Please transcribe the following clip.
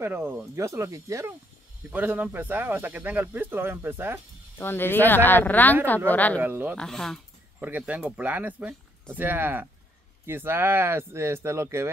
Pero yo sé lo que quiero. Y por eso no he empezado. Hasta que tenga el pisto lo voy a empezar. Donde diga, arranca por algo. Otro. Ajá. Porque tengo planes, pues. O sea, quizás lo que ve.